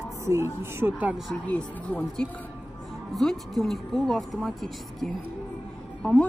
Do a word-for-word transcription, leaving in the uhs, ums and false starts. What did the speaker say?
Еще также есть зонтик. Зонтики у них полуавтоматические. По-моему,